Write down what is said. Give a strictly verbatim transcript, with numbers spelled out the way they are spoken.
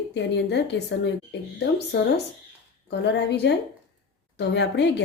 તેની અંદર કેસરનો એકદમ સરસ કલર આવી જાય. તો હવે આપણે.